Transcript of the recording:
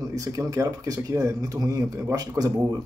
Isso aqui eu não quero porque isso aqui é muito ruim, eu gosto de coisa boa.